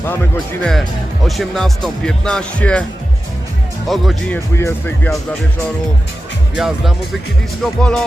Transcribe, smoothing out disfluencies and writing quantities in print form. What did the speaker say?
Mamy godzinę 18:15. O godzinie 20 gwiazda wieczoru, gwiazda muzyki disco polo.